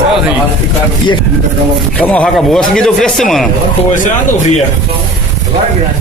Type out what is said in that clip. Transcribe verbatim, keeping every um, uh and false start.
E aqui, tá uma vaca boa, essa aqui deu cria essa semana. Foi, você não via.